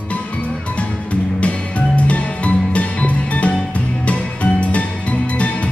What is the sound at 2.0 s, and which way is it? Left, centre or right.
Music, left.